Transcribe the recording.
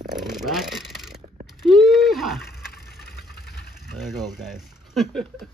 Go back. Yeehaw! There it goes, guys.